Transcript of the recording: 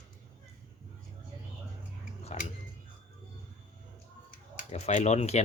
ขัน เดี๋ยวไฟล้นเคียน